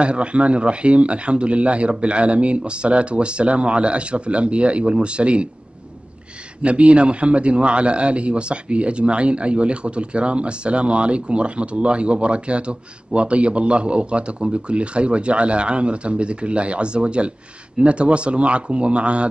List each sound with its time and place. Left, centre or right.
0.0 s a man's voice: right
6.6 s a man's voice: right